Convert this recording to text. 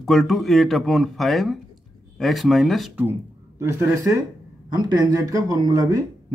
Equal to 8/5 x minus 2। तो इस तरह से हम टेंजेंट का फॉर्मूला भी।